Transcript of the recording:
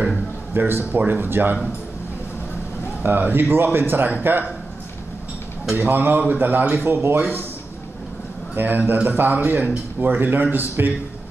Very supportive of John. He grew up in Charanka. He hung out with the Lalifo boys and the family, and where he learned to speak